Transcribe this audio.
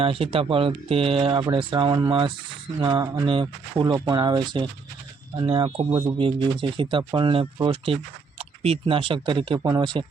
આ સીતાફળ તે આપણે શ્રાવણ માસમાં અને ફૂલો પણ આવે છે અને આ ખૂબ જ ઉપયોગી છે. સીતાફળને પૌષ્ટિક પિત્તનાશક તરીકે પણ છે.